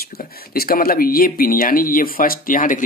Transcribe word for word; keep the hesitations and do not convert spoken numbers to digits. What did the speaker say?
Speaker. तो इसका मतलब ये पिन यानी ये फर्स्ट, यहाँ देख।